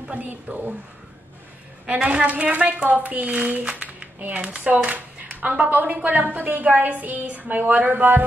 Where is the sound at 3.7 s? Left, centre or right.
Right.